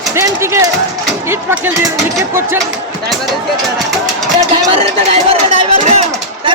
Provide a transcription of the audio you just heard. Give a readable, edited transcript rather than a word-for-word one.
ট্রেনটিকে ইট পাটকেল দিয়ে নিক্ষেপ করছেন।